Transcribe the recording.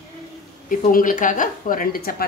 இப்போ உங்களுக்காக ஒரு 2 சப்பாத்தி.